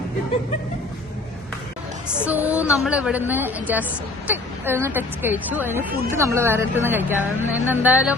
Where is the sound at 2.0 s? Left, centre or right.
Centre.